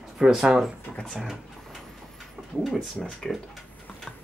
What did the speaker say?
For a salad. Look at salad. Ooh, it smells good.